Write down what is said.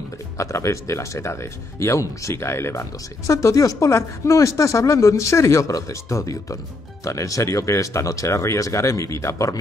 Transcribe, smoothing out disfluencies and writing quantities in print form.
A través de las edades y aún siga elevándose. ¡Santo Dios, Polar! ¡No estás hablando en serio!, protestó Dutton. Tan en serio que esta noche arriesgaré mi vida por mi